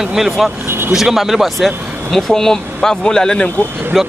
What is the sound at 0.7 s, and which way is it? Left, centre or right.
Vehicle, right.